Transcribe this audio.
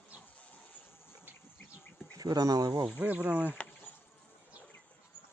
Вчора наливав, вибрали.